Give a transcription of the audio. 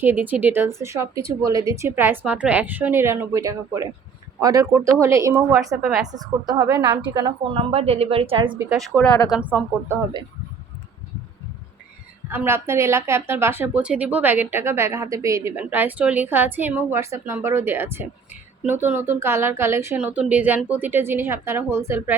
দিচ্ছি, ডিটেলসে সব কিছু বলে দিচ্ছি। প্রাইস মাত্র 199 টাকা করে। অর্ডার করতে হলে ইমো হোয়াটসঅ্যাপে মেসেজ করতে হবে, নাম, ঠিকানা, phone number, delivery charge বিকাশ করে অর্ডার কনফার্ম করতে হবে। আমরা আপনার এলাকায় আপনার বাসায় পৌঁছে দিব, ব্যাগের টাকা ব্যাগ হাতে পেয়ে দিবেন। প্রাইসটাও লেখা আছে, ইমো হোয়াটসঅ্যাপ নাম্বারও দেওয়া আছে। নতুন নতুন কালার কালেকশন, নতুন ডিজাইন, প্রতিটা জিনিস আপনারা হোলসেল প্রাইস।